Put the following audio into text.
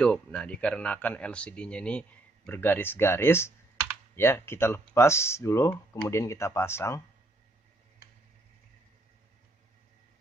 Nah, dikarenakan LCD-nya ini bergaris-garis ya, kita lepas dulu, kemudian kita pasang.